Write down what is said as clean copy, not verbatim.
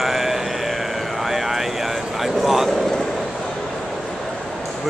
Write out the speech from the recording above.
I thought.